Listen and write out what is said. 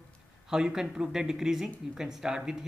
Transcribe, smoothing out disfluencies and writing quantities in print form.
How you can prove that decreasing? You can start with